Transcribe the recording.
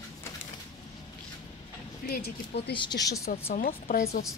Пледики по 1600 сомов, производство.